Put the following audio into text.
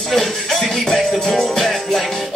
New. See, we back to boom bap like.